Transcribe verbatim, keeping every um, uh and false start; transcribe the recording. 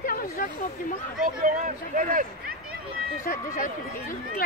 Op jongen, Dennis. Er zat, er zat een.